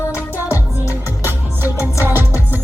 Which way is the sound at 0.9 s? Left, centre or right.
Right.